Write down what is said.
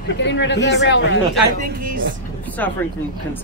Getting rid of the railroad. I think he's suffering from